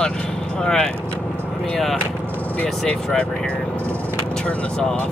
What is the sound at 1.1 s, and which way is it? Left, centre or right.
Vehicle, left.